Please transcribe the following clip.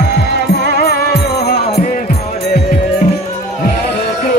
Hare Hare.